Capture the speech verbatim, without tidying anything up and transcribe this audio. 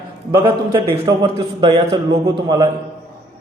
बघा, तुमच्या डेस्कटॉपवरती सुद्धा याचा लोगो तुम्हाला.